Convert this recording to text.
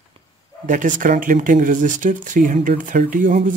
That is current limiting resistor, 330 ohm.